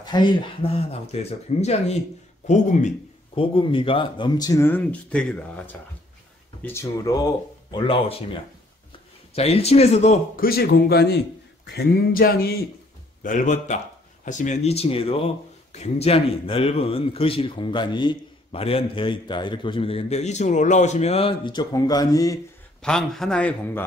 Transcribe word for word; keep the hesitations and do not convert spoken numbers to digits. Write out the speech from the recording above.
타일 하나하나부터 해서 굉장히 고급미, 고급미가 넘치는 주택이다. 자, 이 층으로 올라오시면, 자, 일 층에서도 거실 공간이 굉장히 넓었다 하시면 이 층에도 굉장히 넓은 거실 공간이 마련되어 있다. 이렇게 보시면 되겠는데요. 이 층으로 올라오시면 이쪽 공간이 방 하나의 공간.